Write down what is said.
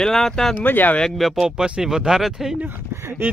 પેલા હતા મજા આવે, એક બે પોપ પછી વધારે થઈ ને.